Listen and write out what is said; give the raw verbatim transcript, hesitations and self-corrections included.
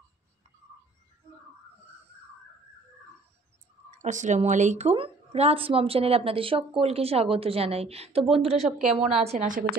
আসসালামু আলাইকুম, রাজ মম চ্যানেলে আপনাদের সকলকে স্বাগত জানাই। তো বন্ধুরা সব কেমন আছেন? আশা করছি।